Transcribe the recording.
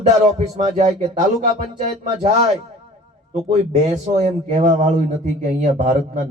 ઓફિસમાં જાય કે તાલુકા પંચાયતમાં જાય તો કોઈ બેસો એમ કહેવા વાળું નથી કે અહીંયા ભારતના.